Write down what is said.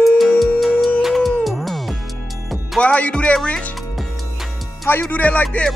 Boy, how you do that, Rich? How you do that like that,